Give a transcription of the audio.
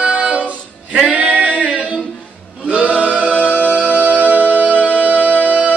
In love.